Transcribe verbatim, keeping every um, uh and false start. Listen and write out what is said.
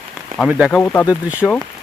আমি দেখাবো তাদের দৃশ্য।